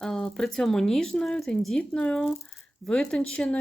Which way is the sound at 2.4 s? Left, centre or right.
Centre.